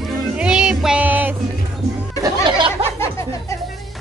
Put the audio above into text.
Sí, pues.